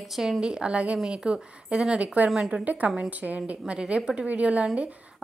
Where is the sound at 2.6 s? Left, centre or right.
Right.